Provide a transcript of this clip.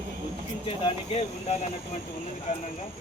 ఉతికించే దానికే ఉండాలన్నటువంటి ఉన్నది కారణంగా.